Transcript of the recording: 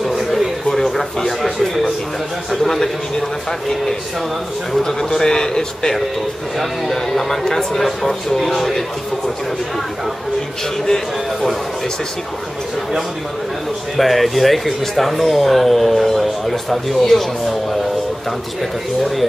Coreografia per questa partita. La domanda che mi viene da farti è: per un giocatore esperto, la mancanza dell'apporto del tifo continuo del pubblico incide o no? E se sì, quanto? Beh, direi che quest'anno allo stadio ci sono tanti spettatori.